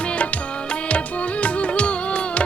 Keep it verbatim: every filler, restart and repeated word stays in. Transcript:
তলে বন্ধু।